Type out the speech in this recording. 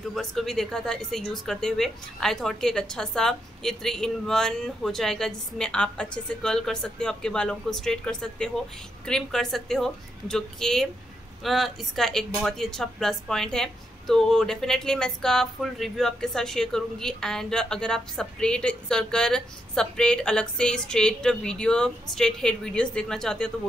YouTubers को भी देखा था इसे यूज़ करते हुए। I thought कि एक अच्छा सा ये 3 in 1 हो जाएगा जिसमें आप अच्छे से कर्ल कर सकते हो, आपके बालों को स्ट्रेट कर सकते हो, क्रिम्प कर सकते हो, जो कि इसका एक बहुत ही अच्छा प्लस पॉइंट है। तो डेफिनेटली मैं इसका फुल रिव्यू आपके साथ शेयर करूंगी। एंड अगर आप सेपरेट कर सेपरेट अलग से straight hair videos देखना चाहते हो तो वो।